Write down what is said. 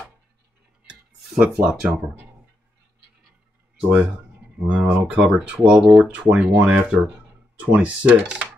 Flip-flop jumper. So I don't cover 12 or 21 after 26.